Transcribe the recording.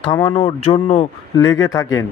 থামানোর জন্য লেগে থাকেন।